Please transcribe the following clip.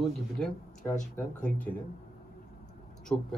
Gibi de gerçekten kaliteli. Çok.